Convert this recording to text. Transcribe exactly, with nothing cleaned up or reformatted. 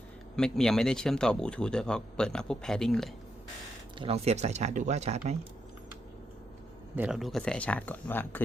ไม่ยังไม่ได้เชื่อมต่อบลูทูธด้วยเพราะเปิดมาปุ๊บ pairing เลย เดี๋ยวลองเสียบสายชาร์จดูว่าชาร์จไหม เดี๋ยวเราดูกระแสชาร์จก่อนว่าขึ้น